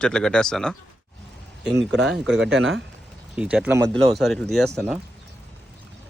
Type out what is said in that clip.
చెట్లు కట్టేస్తాను. ఇంక ఇక్కడ కట్టానా, ఈ చెట్ల మధ్యలో ఒకసారి ఇట్లా తీయేస్తాను.